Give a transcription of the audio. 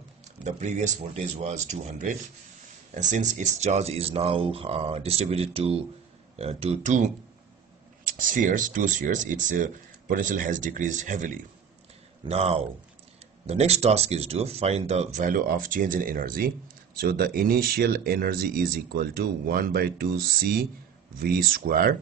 The previous voltage was 200, and since its charge is now distributed to two spheres, its potential has decreased heavily. Now the next task is to find the value of change in energy. So the initial energy is equal to 1 by 2 C V square.